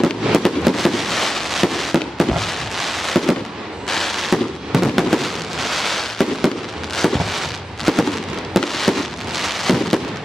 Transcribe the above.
(no speech)